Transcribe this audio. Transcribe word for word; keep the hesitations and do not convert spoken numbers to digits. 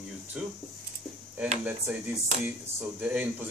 U two, and let's say this C, so the A in position.